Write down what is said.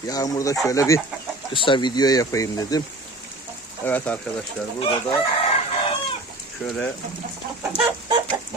Yağmurda şöyle bir kısa video yapayım dedim. Evet arkadaşlar, burada da şöyle.